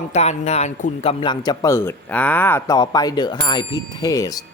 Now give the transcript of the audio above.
การงานคุณกำลังจะเปิด ต่อไป The High Priestess.